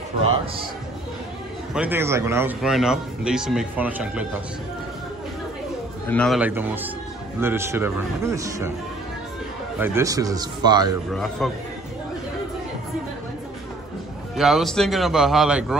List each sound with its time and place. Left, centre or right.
0.2 s a man's voice: centre
1.7 s speech: centre
6.0 s a man's voice: centre
9.8 s a man's voice: centre
11.1 s speech: centre
14.3 s speech: centre